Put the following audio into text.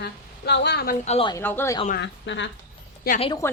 เราว่ามันอร่อยเราก็เลยเอามานะคะ อยากให้ทุกคน